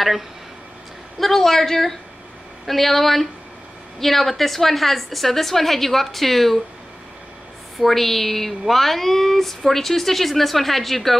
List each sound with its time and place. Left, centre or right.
1.2 s a woman's voice: centre
7.8 s a woman's voice: centre